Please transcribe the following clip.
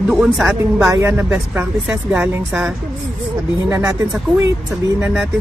Doon sa ating bayan na best practices galing sa, sabihin na natin sa Kuwait, sabihin na natin.